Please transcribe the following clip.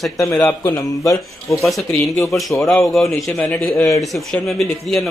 सकता। मेरा आपको नंबर ऊपर स्क्रीन के ऊपर शो रहा होगा और नीचे मैंने डिस्क्रिप्शन में भी लिख दिया।